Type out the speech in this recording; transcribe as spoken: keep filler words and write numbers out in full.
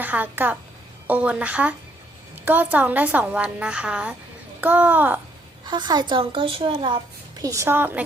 นะคะกับโอนนะคะ ก็จองได้ สอง วันนะคะ ก็ถ้าใครจองก็ช่วยรับผิดชอบใน